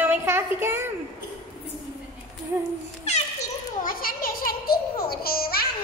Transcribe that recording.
ไหมคะพี่แก้ม ถ้ากินหัวฉันเดี๋ยวฉันกินหูเธอบ้าง